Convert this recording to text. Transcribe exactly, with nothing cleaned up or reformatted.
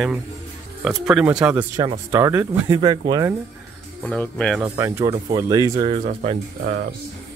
That's pretty much how this channel started way back when. When I was, man, I was buying Jordan four lasers. I was buying uh,